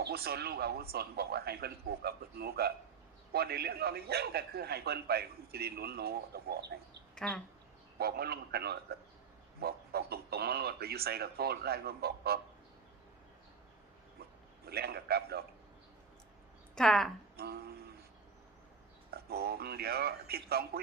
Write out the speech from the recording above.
กุศลลูกเอากุศลบอกว่าให้เพิ่นผูกกับเพิ่นหนูก็บ่ได้เรื่องเอาหยังก็คือให้เพิ่นไปมันสิได้หนุนหนูก็บอกให้ ค่ะ บอกมาโลดคันว่าก็บอกตรงๆมาโลดไปอยู่ไสก็โทรไลน์มาบอกก็มื้อแลงก็กลับดอก ค่ะ ครับผมเดี๋ยวคลิปสองคุย